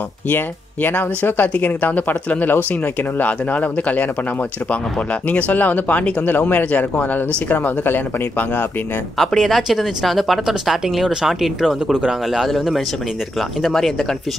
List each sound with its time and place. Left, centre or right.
0.8 s speech: left
5.3 s speech: left
9.2 s speech: centre